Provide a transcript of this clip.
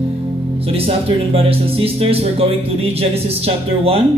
So this afternoon, brothers and sisters, we're going to read Genesis chapter 1.